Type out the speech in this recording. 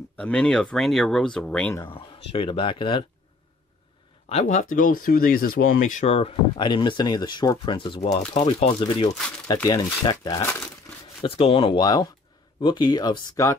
A mini of Randy Arozarena. I'll show you the back of that. I will have to go through these as well and make sure I didn't miss any of the short prints as well. I'll probably pause the video at the end and check that. Let's go on a while. Rookie of Scott